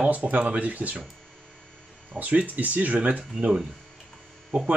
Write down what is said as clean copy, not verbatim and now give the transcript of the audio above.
Pour faire ma modification. Ensuite, ici, je vais mettre None. Pourquoi?